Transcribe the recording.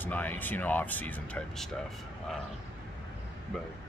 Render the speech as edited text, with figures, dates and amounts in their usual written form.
Nice, you know, off-season type of stuff. But